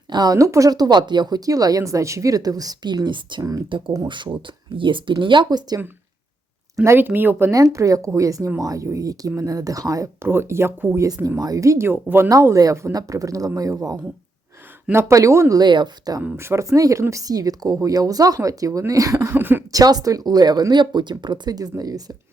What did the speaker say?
Ну, пожартувати я хотіла, я не знаю, чи вірите в спільність такого, що от є спільні якості. Навіть мій опонент, про якого я знімаю, який мене надихає, про яку я знімаю відео, вона лев, вона привернула мою увагу. Наполеон лев, там, Шварценеггер, ну всі, від кого я у захваті, вони часто леви. Ну, я потім про це дізнаюся.